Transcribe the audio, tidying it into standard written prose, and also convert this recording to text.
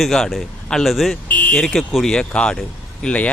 இடுகாடு அல்லது எரிக்கக்கூடிய காடு இல்லையா?